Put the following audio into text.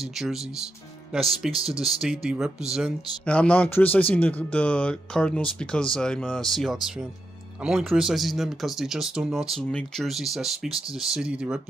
Jerseys that speaks to the state they represent. And I'm not criticizing the Cardinals because I'm a Seahawks fan. I'm only criticizing them because they just don't know how to make jerseys that speaks to the city they represent.